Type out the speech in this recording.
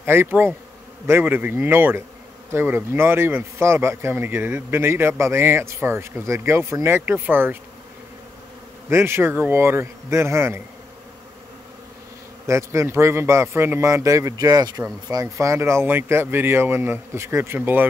April, they would have ignored it. They would have not even thought about coming to get it. It'd been eaten up by the ants first, because they'd go for nectar first, then sugar water, then honey. That's been proven by a friend of mine, David Jastrom. If I can find it, I'll link that video in the description below